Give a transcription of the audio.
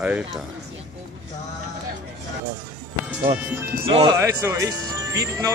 Alter. So, also ich biete noch.